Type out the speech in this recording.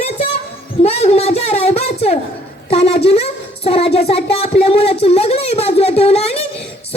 मग माझ्या रायबाचं. तानाजीनं स्वराज्यासाठी आपल्या मुलाचं लग्नही बाजूला ठेवलं आणि.